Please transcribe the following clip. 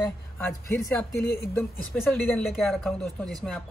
आज फिर से आपके लिए एकदम स्पेशल डिजाइन लेके आ रखा हूँ दोस्तों, जिसमें आपको।